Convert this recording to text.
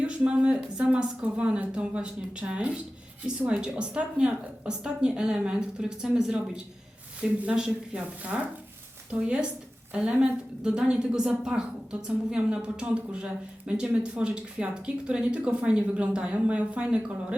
Już mamy zamaskowane tą właśnie część i słuchajcie, ostatni element, który chcemy zrobić w tych naszych kwiatkach, to jest element dodanie tego zapachu. To, co mówiłam na początku, że będziemy tworzyć kwiatki, które nie tylko fajnie wyglądają, mają fajne kolory,